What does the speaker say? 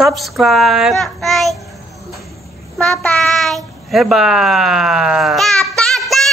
Subscribe. Bye. Bye bye. Hebat.